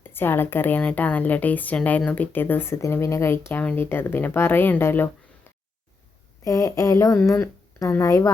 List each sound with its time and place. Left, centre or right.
0.0 s speech: left
0.8 s speech: centre; by 5.1 s left
6.4 s speech: left
8.0 s speech: left